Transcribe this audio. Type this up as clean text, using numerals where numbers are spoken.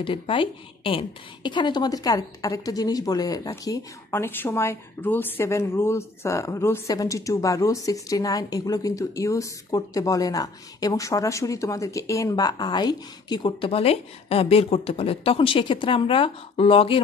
By N. এখানে তোমাদেরকে আরেকটা জিনিস বলে রাখি, অনেক সময় রুল 7, রুল 72 বা রুল 69 এগুলো কিন্তু ইউজ করতে বলে না এবং সরাসরি তোমাদেরকে এন বা আই কি করতে বলে, বের করতে বলে। তখন সেক্ষেত্রে আমরা লগের